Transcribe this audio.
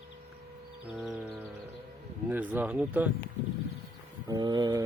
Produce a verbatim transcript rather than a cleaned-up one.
Е, не загнута. Е,